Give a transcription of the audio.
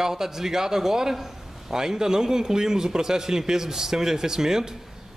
O carro está desligado agora, ainda não concluímos o processo de limpeza do sistema de arrefecimento.